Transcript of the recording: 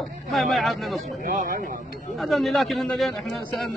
ما يعادل نصف هذا. لكن هن لين احنا سألنا.